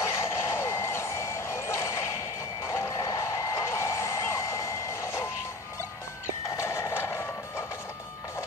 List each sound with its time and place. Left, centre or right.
0.0 s reversing beeps: left
2.6 s vehicle: left
6.5 s vehicle: left